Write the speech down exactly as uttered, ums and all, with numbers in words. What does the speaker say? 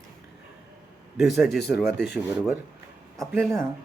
दिवसाची सुरुवात येशूबरोबर आपल्याला.